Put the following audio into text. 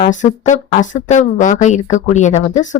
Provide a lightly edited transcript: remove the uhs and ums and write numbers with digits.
அசுத்தமாக இருக்கக்கூடியதை வந்து